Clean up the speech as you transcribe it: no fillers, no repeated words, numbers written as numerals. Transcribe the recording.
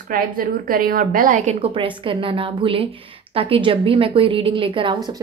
Subscribe ज़रूर करें और बेल आइकन को प्रेस करना ना भूलें, ताकि जब भी मैं कोई रीडिंग लेकर आऊँ सबसे।